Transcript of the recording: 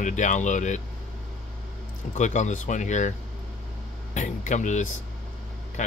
To download it, and click on this one here and come to this kind